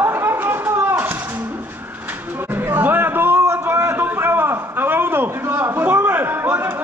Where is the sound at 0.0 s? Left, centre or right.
Right.